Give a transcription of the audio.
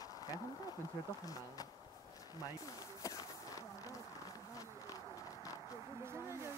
但他们大部分其实都还蛮。你现在就。